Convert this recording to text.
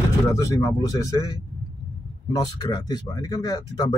750 cc nos gratis, Pak. Ini kan kayak ditambah.